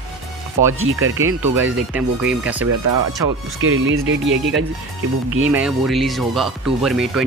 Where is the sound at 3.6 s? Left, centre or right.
Right.